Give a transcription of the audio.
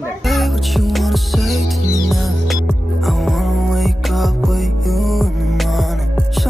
Say what you wanna say to me now. I wanna wake up with you in the morning.